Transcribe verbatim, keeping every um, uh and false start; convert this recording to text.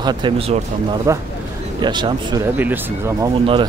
Daha temiz ortamlarda yaşam sürebilirsiniz ama bunları